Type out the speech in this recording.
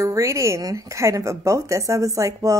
Reading kind of about this, I was like, well,